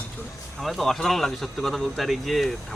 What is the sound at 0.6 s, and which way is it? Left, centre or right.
Speech, centre.